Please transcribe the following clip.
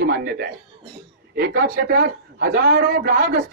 मान्यता आहे. एका क्षेत्रात हजारो ग्राहक असतील.